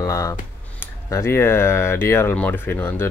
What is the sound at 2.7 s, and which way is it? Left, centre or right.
Speech, left.